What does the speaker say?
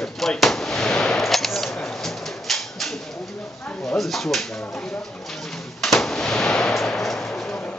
Fight. Well, that's a short guy.